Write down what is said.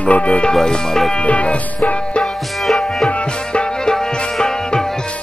Downloaded by Malik Leila.